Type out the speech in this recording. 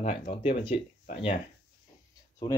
Hạnh đón tiếp anh chị tại nhà. Số này.